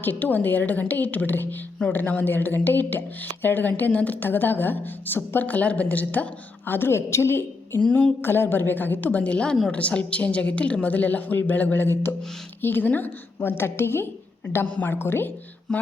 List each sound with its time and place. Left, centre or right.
0.0 s a woman's voice: left
15.7 s speech: centre